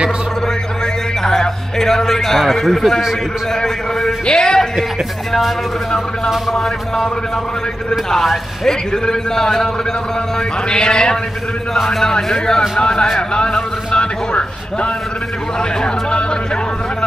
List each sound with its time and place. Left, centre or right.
1.2 s a man's voice: centre
4.3 s a man's voice: left
6.5 s a man's voice: centre
8.6 s a man's voice: centre
10.7 s a man's voice: left
12.0 s a man's voice: centre
12.7 s a man's voice: left
13.9 s a sound: left
15.8 s speech: left